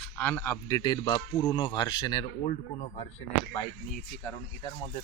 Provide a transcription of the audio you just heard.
আনআপডেটেড বা পুরনো ভার্সনের, ওল্ড কোনো ভার্সনের বাইক নিয়েছি, কারণ এটার মধ্যে।